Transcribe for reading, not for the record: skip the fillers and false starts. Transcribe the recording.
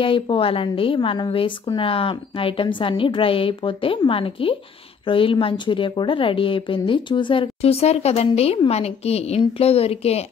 అయిపోవాలండి. మనం వేసుకున్న ఐటమ్స్ అన్నీ డ్రై అయిపోతే మనకి రొయ్యల మంచూరియా కూడా రెడీ అయిపోయింది. చూసారు కదండి, మనకి ఇంట్లో దొరికే